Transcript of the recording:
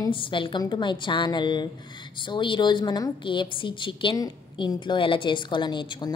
Friends, welcome to my channel. So ఈరోజు మనం KFC chicken ఇంట్లో ఎలా చేసుకోవాలో నేర్చుకుందాం.